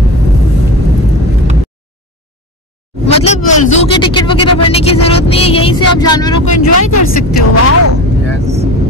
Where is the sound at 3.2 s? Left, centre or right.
Centre.